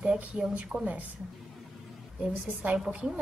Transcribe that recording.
Até aqui é onde começa. E aí você sai um pouquinho.